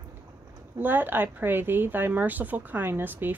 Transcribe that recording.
Let, I pray thee, thy merciful kindness be